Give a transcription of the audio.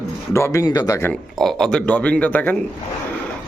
ডবিংটা দেখেন, ওদের ডবিংটা দেখেন।